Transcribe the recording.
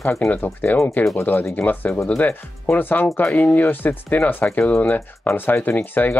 下記の特典を受けることができますということで、この参加飲料施設っていうのは先ほどのね、サイトに記載が